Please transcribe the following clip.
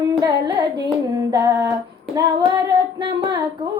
ಕುಂಡಲದಿಂದ Navratna.